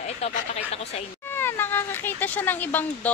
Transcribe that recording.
Ito, papakita ko sa inyo. Ah, nakakakita siya ng ibang dog.